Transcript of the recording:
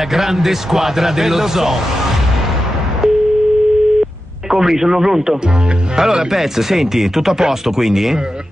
Grande squadra dello zoo. Eccomi, sono pronto. Allora, Pez, senti, tutto a posto quindi?